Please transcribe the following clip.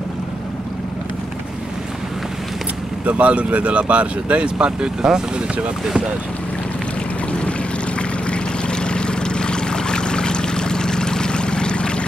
De valurile de la barjă. Dă-i în spate, uite, se vede ceva peisaj.